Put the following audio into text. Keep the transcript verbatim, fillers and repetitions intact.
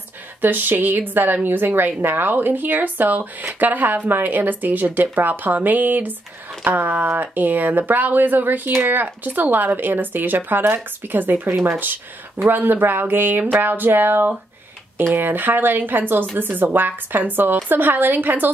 The shades that I'm using right now in here. So gotta have my Anastasia Dip Brow Pomades uh, and the Brow Wiz over here. Just a lot of Anastasia products because they pretty much run the brow game. Brow gel and highlighting pencils. This is a wax pencil. Some highlighting pencils.